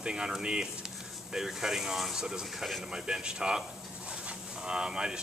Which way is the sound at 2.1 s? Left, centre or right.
Centre.